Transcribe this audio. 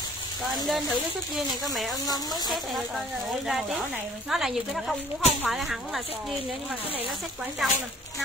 Rồi em lên thử cái set jean này coi mẹ ưng không, mấy set này rồi coi rồi em ra tiếp. Nó là nhiều cái nó không cũng không phải là hẳn là set jean nữa, nhưng mà cái này nó set Quảng Châu nè.